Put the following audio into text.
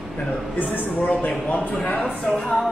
Is this the world they want to have? So how